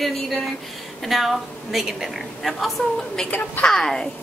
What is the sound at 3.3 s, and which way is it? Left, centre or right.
Speech, left.